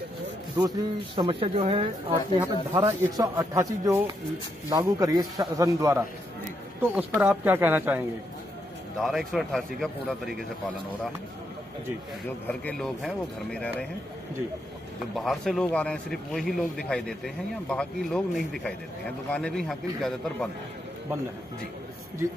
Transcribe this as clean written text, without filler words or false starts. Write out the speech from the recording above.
दूसरी समस्या जो है आपके यहाँ पर धारा 188 जो लागू करी है शासन द्वारा, तो उस पर आप क्या कहना चाहेंगे? धारा 188 का पूरा तरीके से पालन हो रहा है जी। जो घर के लोग हैं वो घर में ही रह रहे हैं जी। जो बाहर से लोग आ रहे हैं सिर्फ वही लोग दिखाई देते हैं, या बाकी लोग नहीं दिखाई देते हैं। दुकानें भी यहाँ की ज़्यादातर बंद हैं। बंद है जी। जी।